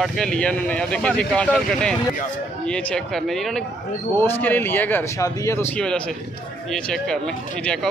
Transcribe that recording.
काट के लिया इन्होंने। अब देखिए इसके कान शान कटे हैं, ये चेक करने इन्होंने गोश्त के लिए लिया, घर शादी है तो उसकी वजह से। ये चेक कर लें, ये जैकब।